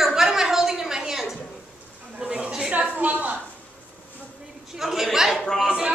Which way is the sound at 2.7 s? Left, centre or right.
Right.